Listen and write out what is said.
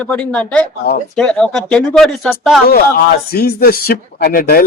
పడిందంటే ఒక తెలుగోడి సత్తా. ఆ seize the ship అనే డైలాగ్.